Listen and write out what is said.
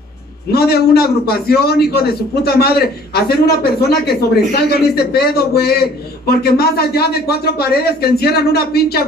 No de una agrupación, hijo de su puta madre. Hacer una persona que sobresalga en este pedo, güey. Porque más allá de cuatro paredes que encierran una pinche.